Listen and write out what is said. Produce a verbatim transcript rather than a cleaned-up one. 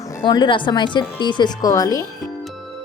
Only రసం అయితే తీసేసుకోవాలి.